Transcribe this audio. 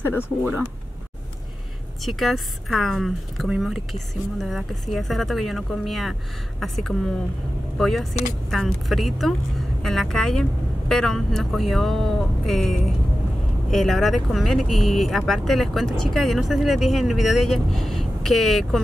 Se los juro. Chicas, comimos riquísimo, de verdad que sí. Hace rato que yo no comía así como pollo así tan frito en la calle, pero nos cogió la hora de comer. Y aparte les cuento, chicas, yo no sé si les dije en el video de ayer que